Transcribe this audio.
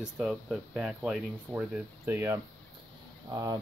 Just the backlighting for the